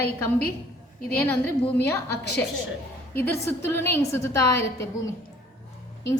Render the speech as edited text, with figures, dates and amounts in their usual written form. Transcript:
ಈ ಕಂಬಿ ಇದೇನಂದ್ರೆ ಭೂಮಿಯ ಅಕ್ಷೆ. ಇದ್ರ ಸುತ್ತಲೂ ಹಿಂಗೆ ಸುತ್ತುತ್ತಾ ಇರುತ್ತೆ ಭೂಮಿ. ಹಿಂಗೆ.